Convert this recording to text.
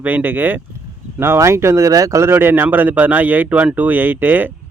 பெயிண்ட்டுக்கு. நான் வாங்கிட்டு வந்துக்கிற கலருடைய நம்பர் வந்து பார்த்தீங்கன்னா 8128.